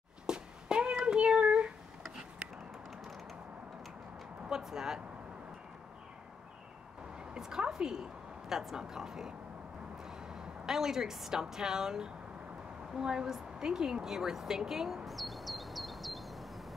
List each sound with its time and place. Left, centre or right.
0.3 s cat: centre
1.0 s child singing: right
4.5 s speech: centre
7.3 s a woman's voice: centre
15.0 s a sound: centre